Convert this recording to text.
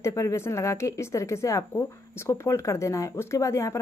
पर बेसन लगा के इस तरीके से आपको इसको फोल्ड कर देना है। उसके बाद यहाँ पर।